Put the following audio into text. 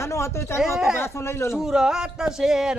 ચાનો હતો, ચાનો હતો, પાછો લઈ લો. સુરત શહેર.